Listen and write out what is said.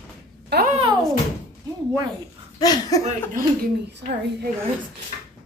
Oh! Wait. Wait, don't get me. Sorry. Hey guys.